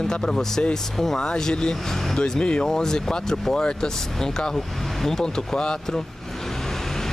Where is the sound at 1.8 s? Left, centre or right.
Centre.